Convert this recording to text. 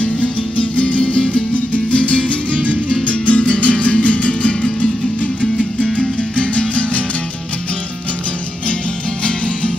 (no speech)